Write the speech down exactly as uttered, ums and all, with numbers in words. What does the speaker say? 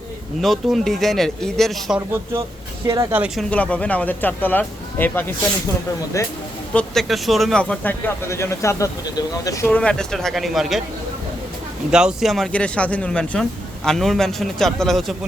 নতুন ডিজাইনের ঈদের সর্বোচ্চ সেরা কালেকশনগুলো পাবেন আমাদের চারতলার এই পাকিস্তানি শোরুমটার মধ্যে। প্রত্যেকটা শোরুমে অফার থাকবে আপনাদের জন্য চার রাত পর্যন্ত। এবং আমাদের শোরুমের অ্যাড্রেসটা ঢাকা নিউ মার্কেট, গাউসিয়া মার্কেটের সাথে নূর ম্যানশন, আর নূর ম্যানশনের চারতলা হচ্ছে।